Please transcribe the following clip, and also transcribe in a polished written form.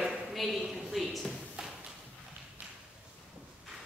May be complete.